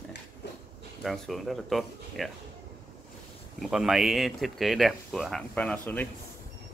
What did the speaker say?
Đang xuống rất là tốt. Yeah. Một con máy thiết kế đẹp của hãng Panasonic.